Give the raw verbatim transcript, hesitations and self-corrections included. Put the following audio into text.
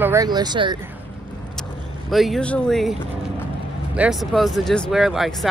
A regular shirt. But usually they're supposed to just wear like